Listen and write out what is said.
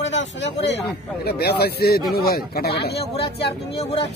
এটা ব্যাস আসছে দিনু ভাই, কাটা কাটা। আমিও ঘোরাচ্ছি আর তুমিও ঘোরাচ্ছ।